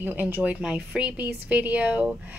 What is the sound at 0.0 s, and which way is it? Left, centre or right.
Speech, right.